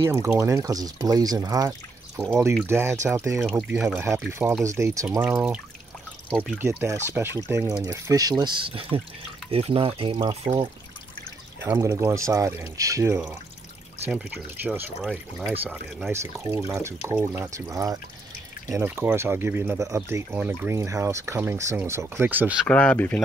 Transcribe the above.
I'm going in because it's blazing hot. For all of you dads out there, hope you have a happy Father's Day tomorrow. Hope you get that special thing on your fish list. If not, ain't my fault. And I'm going to go inside and chill. Temperature is just right. Nice out here. Nice and cool. Not too cold, not too hot. And of course, I'll give you another update on the greenhouse coming soon. So click subscribe if you're not.